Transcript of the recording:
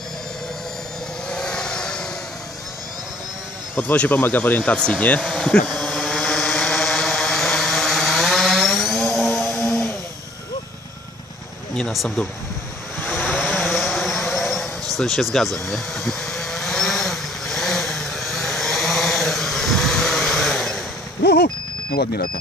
Podwozie pomaga w orientacji, nie? Nie na sam dół. Z tym się zgadzam, nie? Uhu! No ładnie lata.